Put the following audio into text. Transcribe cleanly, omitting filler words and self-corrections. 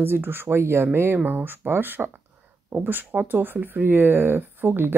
نزيدو شوية ماء ماهوش برشا، وباش نحطوه فوق.